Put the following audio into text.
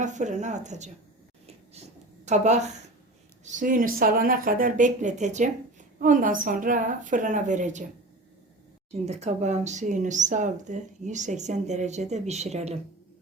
Fırına atacağım. Kabak suyunu salana kadar bekleteceğim. Ondan sonra fırına vereceğim. Şimdi kabağım suyunu saldı. 180 derecede pişirelim.